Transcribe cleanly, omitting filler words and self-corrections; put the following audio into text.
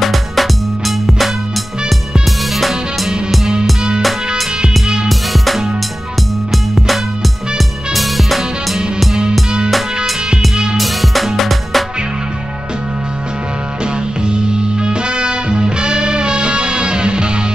(no speech)